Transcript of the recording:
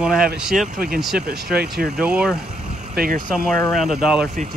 Want to have it shipped, we can ship it straight to your door. Figure somewhere around $1.50.